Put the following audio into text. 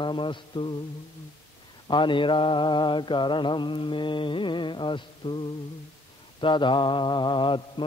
अनिराकरणं मे अस्तु। तदात्म।